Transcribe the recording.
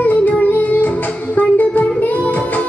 പണ്ട് പണ്ടേ.